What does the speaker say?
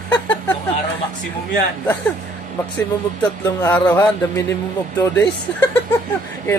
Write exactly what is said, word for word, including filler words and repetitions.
Tatlong araw maximum yan. Maximum of tatlong araw ha, the minimum of two days.